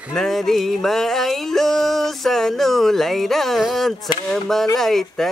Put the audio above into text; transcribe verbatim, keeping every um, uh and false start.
नदीमा आइलो सानो लाइरहन्छ मलाई त।